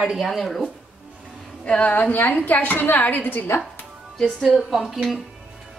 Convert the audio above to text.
Add ചെയ്യാന്നേ ഉള്ളൂ. ഞാൻ cashew ഒന്നും ആഡ് ചെയ്തിട്ടില്ല, ജസ്റ്റ് പംകിൻ.